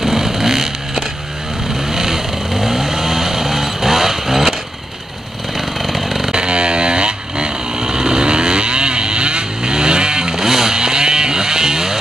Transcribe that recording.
(no speech)